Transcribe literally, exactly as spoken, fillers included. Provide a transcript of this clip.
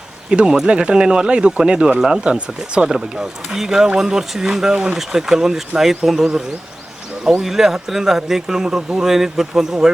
ಇದು ಮೊದಲನೇ ಘಟನೆನೂ ಅಲ್ಲ, ಇದು ಕೊನೆಯದು ಅಲ್ಲ ಅಂತ ಅನ್ಸುತ್ತೆ. ಸೊ ಅದ್ರ ಬಗ್ಗೆ. ಈಗ ಒಂದು ವರ್ಷದಿಂದ ಒಂದಿಷ್ಟು ಕೆಲವೊಂದಿಷ್ಟು ನಾಯಿ ತೊಗೊಂಡು ಹೋದ್ರಿ. ಅವು ಇಲ್ಲೇ ಹತ್ತರಿಂದ ಹದಿನೈದು ಕಿಲೋಮೀಟ್ರ್ ದೂರ ಏನಿತ್ತು ಬಿಟ್ಟು ಬಂದರು.